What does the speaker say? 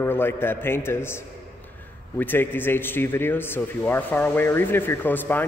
Like that paint is. We take these HD videos, so if you are far away or even if you're close by.